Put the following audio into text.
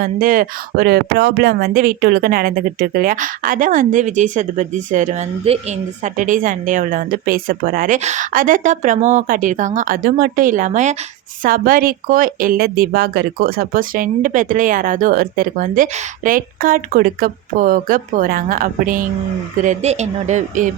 வந்து ஒரு ப்ராப்ளம் வந்து வீட்டுள்ளுக்கு நடந்துக்கிட்டு இருக்கு இல்லையா? அதை வந்து விஜய் சேதுபதி சார் வந்து இந்த சாட்டர்டே சண்டேவில் வந்து பேச போகிறாரு. அதை தான் ப்ரமோவை காட்டியிருக்காங்க. அது மட்டும் இல்லாமல் சபரிக்கோ இல்லை திவாகருக்கோ சப்போஸ் ரெண்டு பேர்த்தில் யாராவது ஒருத்தருக்கு வந்து ரெட் கார்டு கொடுக்க போக போகிறாங்க அப்படிங்கிறது என்னோடய.